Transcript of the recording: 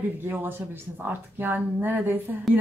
Bilgiye ulaşabilirsiniz. Artık yani neredeyse yine.